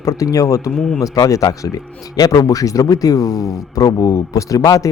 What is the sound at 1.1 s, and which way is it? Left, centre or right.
Speech, left.